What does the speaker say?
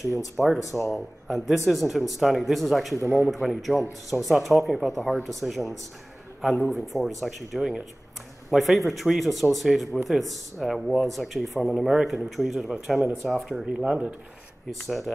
Inspired us all. And this isn't him standing, this is actually the moment when he jumped. So it's not talking about the hard decisions and moving forward, it's actually doing it. My favorite tweet associated with this was actually from an American who tweeted about 10 minutes after he landed. He said,